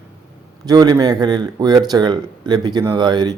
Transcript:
ജോലി മേഖലയിൽ ഉയർച്ചകൾ ലഭിക്കുന്നതായിരിക്കും.